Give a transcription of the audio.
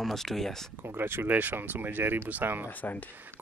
Almost 2 years. Congratulations, umejaribu sana. Asante.